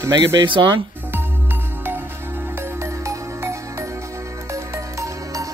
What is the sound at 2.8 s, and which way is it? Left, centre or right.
Music, right.